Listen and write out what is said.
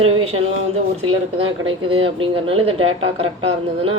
ரிசர்வேஷன்லாம் வந்து ஒரு சிலருக்கு தான் கிடைக்குது அப்படிங்கிறனால இந்த டேட்டா கரெக்டாக இருந்ததுன்னா.